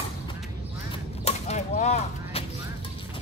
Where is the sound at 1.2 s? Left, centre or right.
Centre.